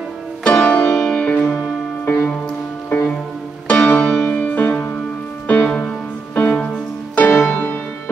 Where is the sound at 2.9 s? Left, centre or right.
Left.